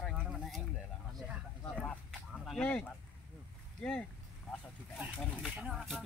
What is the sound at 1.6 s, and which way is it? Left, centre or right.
Speech, centre.